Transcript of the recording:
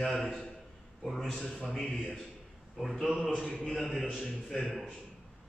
Por nuestras familias, por todos los que cuidan de los enfermos.